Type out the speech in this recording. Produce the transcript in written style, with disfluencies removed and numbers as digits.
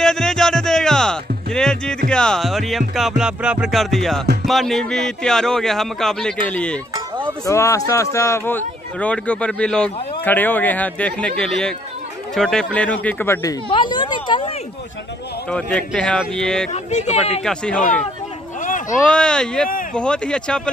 नहीं जाने देगा। जुनैद जीत गया और ये मुकाबला बराबर कर दिया। मानी भी तैयार हो गया है मुकाबले के लिए। तो आस्ता आस्ता वो रोड के ऊपर भी लोग खड़े हो गए हैं देखने के लिए छोटे प्लेयरों की कबड्डी। तो देखते हैं अब ये कबड्डी कैसी होगी। ओए, ये बहुत ही अच्छा।